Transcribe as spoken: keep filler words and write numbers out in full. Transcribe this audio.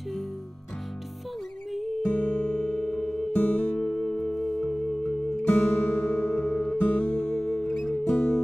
You to follow me.